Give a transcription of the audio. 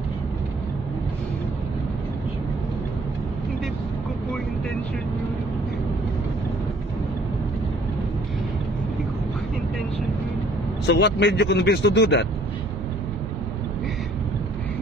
Hindi ko po intention yun. Hindi ko po intention yun. So what made you convinced to do that?